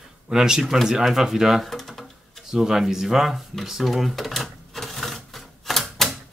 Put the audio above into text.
Und dann schiebt man sie einfach wieder so rein, wie sie war. Nicht so rum.